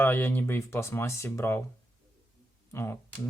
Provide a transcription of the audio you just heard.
Я ніби і в пластмасі брав. От.